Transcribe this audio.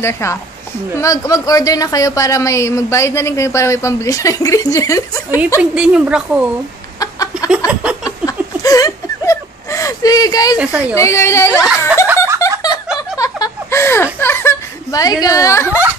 Siya. Mag-order na kayo para may, magbayad na rin kayo para may pambili siya ng ingredients. Uy, pink din yung bra ko. Sige guys, Eh, sa'yo? Later na lang. Bye guys!